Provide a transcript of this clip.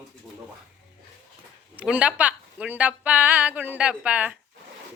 Gundappa Gundappa Gundappa.